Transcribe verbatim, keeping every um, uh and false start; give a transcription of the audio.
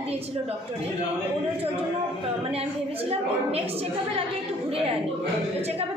দিয়েছিল ডক্টরে, ওনার জন্য মানে আমি ভেবেছিলাম নেক্সট চেক আপের আগে একটু ঘুরে আনি। তো চেক আপে।